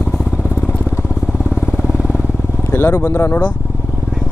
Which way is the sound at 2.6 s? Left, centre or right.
Left.